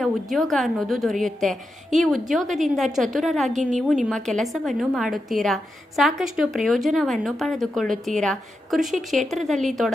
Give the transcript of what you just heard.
ಉದ್ಯೋಗ ಅನ್ನೋದು ದೊರೆಯುತ್ತೆ. ಈ ಉದ್ಯೋಗದಿಂದ ಚತುರರಾಗಿ ನೀವು ನಿಮ್ಮ ಕೆಲಸವನ್ನು ಮಾಡುತ್ತೀರಾ, ಸಾಕಷ್ಟು ಪ್ರಯೋಜನವನ್ನು ಪಡೆದುಕೊಳ್ಳುತ್ತೀರಾ. ಕೃಷಿ ಕ್ಷೇತ್ರದಲ್ಲಿ.